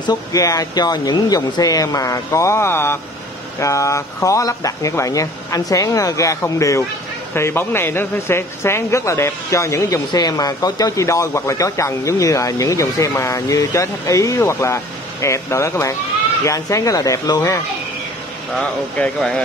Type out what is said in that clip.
Xuất ra cho những dòng xe mà có khó lắp đặt nha các bạn nha. Ánh sáng ra không đều thì bóng này nó sẽ sáng rất là đẹp cho những dòng xe mà có chó chi đôi hoặc là chó trần, giống như là những dòng xe mà như chó HI hoặc là ẹt đồ đó các bạn, ra ánh sáng rất là đẹp luôn ha. Đó, ok các bạn ơi.